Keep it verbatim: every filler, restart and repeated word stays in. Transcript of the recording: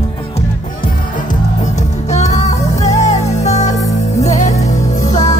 Wenn wir's nicht.